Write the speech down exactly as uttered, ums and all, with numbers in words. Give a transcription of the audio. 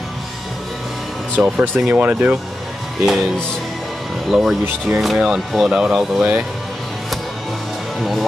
So first thing you want to do is lower your steering wheel and pull it out all the way. And then